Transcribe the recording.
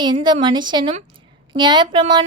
எந்த மனுஷனும் நியாயப்பிரமாண.